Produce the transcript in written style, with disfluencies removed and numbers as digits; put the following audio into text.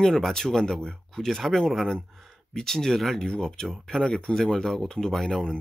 6년을 마치고 간다고요. 굳이 사병으로 가는 미친 짓을 할 이유가 없죠. 편하게 군생활도 하고 돈도 많이 나오는데.